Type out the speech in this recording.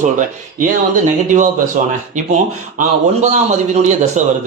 சொல்கிறேன், ஏன் வந்து நெகட்டிவாக பேசுவானே. இப்போ 9ஆம் அதிபதியினுடைய தசை வருது.